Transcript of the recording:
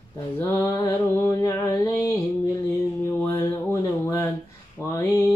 تظاهرون عليهم بالإثم والعدوان. وإن.